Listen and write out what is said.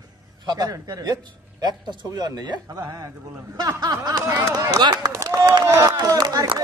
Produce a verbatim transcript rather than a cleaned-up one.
সাদা একটা ছবি আর নেই। হ্যাঁ।